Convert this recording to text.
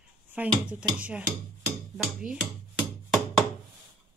Fajnie tutaj się bawi.